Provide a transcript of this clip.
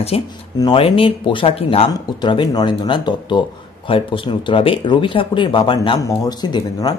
আছে নরেনের পোশাকি নাম, উত্তর হবে নরেন্দ্রনাথ দত্ত। ক্ষয়ের প্রশ্নের উত্তর হবে রবি ঠাকুরের বাবার নাম মহর্ষি দেবেন্দ্রনাথ।